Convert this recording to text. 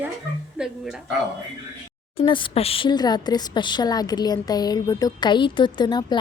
ನಗ್ಬೇಡ. ದಿನ ಸ್ಪೆಷಲ್ ರಾತ್ರಿ ಸ್ಪೆಷಲ್ ಆಗಿರಲಿ ಅಂತ ಹೇಳ್ಬಿಟ್ಟು ಕೈ ತುತ್ತನ್ನ.